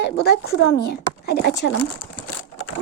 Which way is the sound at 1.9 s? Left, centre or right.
Left.